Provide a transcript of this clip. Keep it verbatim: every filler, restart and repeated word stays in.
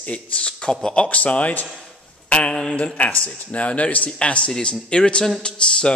It's copper oxide and an acid. Now notice the acid is an irritant, so